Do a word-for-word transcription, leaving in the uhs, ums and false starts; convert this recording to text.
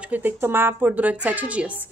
Ele tem que tomar por durante sete dias.